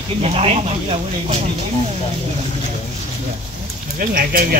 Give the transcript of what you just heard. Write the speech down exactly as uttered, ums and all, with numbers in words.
Kiếm nhà đẩy mà chứ đâu có đi mà đi kiếm. Cái này kêu.